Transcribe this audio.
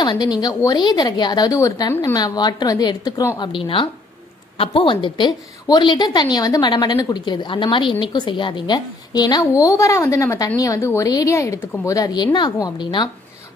வந்து நீங்கள் ஒரே தடவை, அதாவது ஒரு டைம் நம்ம வாட்டர் வந்து எடுத்துக்கிறோம் அப்படின்னா அப்போ வந்துட்டு 1 லிட்டர் தண்ணியை வந்து மடமடன்னு குடிக்கிறது அந்த மாதிரி என்னைக்கும் செய்யாதீங்க. ஏன்னா ஓவரா வந்து நம்ம தண்ணியை வந்து ஒரேடியா எடுத்துக்கும் போது அது என்ன ஆகும் அப்படின்னா